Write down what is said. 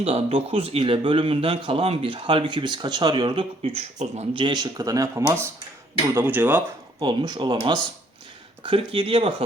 Da 9 ile bölümünden kalan 1. Halbuki biz kaçı arıyorduk? 3. O zaman C şıkkı da ne yapamaz? Burada bu cevap olmuş olamaz. 47'ye bakalım.